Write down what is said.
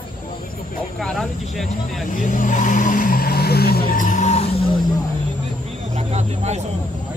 Olha o caralho de gente que tem aqui. Pra cá tem mais um.